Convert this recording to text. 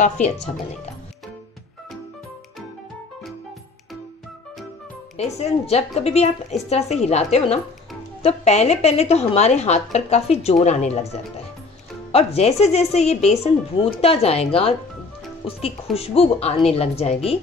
काफ़ी अच्छा बनेगा। बेसन जब कभी भी आप इस तरह से हिलाते हो ना, तो पहले पहले तो हमारे हाथ पर काफ़ी जोर आने लग जाता है और जैसे जैसे ये बेसन भूनता जाएगा उसकी खुशबू आने लग जाएगी।